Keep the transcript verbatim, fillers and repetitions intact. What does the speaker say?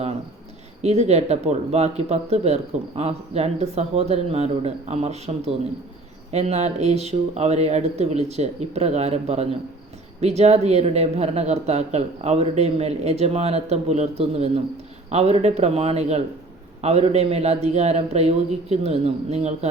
ഇത് കേട്ടപ്പോൾ ബാക്കി പത്തുപേർക്കും ആ രണ്ട് സഹോദരന്മാരോട് അമർഷം തോന്നി. എന്നാൽ യേശു അവരെ അടുത്ത് വിളിച്ച് ഇപ്രകാരം പറഞ്ഞു: വിജാതീയരുടെ ഭരണകർത്താക്കൾ അവരുടെ മേൽ യജമാനത്വം പുലർത്തുന്നുവെന്നും അവരുടെ പ്രമാണികൾ അവരുടെ മേൽ അധികാരം പ്രയോഗിക്കുന്നുവെന്നും നിങ്ങൾക്ക്.